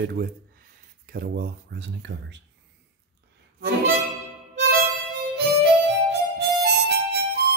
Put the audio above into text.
With Kettlewell resonant covers.